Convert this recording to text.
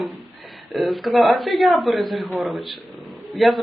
Сказав, а це я, Борис Григорович. Я.